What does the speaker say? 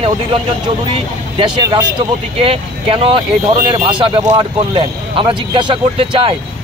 অধীর রঞ্জন চৌধুরী দেশের রাষ্ট্রপতিকে কেন এই ধরনের ভাষা ব্যবহার করলেন? আমরা জিজ্ঞাসা করতে চাই।